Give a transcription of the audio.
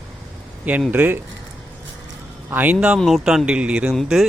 என்று 5ஆம் நூற்றாண்டில் இருந்து.